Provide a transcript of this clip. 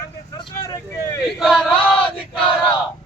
ಸರ್ಕಾರಕ್ಕೆ. ಧಿಕ್ಕಾರ, ಧಿಕ್ಕಾರ.